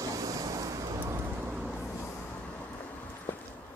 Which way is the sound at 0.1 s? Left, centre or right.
Right.